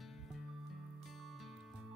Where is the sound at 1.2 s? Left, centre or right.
Centre.